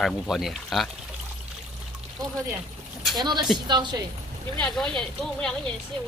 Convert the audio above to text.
二姑婆你啊，多喝点，点到的洗澡水。你们俩给我演，给我们两个演戏。